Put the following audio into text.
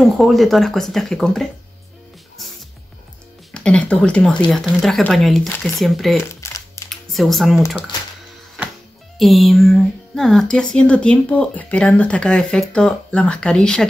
Un haul de todas las cositas que compré en estos últimos días. También traje pañuelitos que siempre se usan mucho acá. Y nada, estoy haciendo tiempo esperando hasta que haga efecto la mascarilla.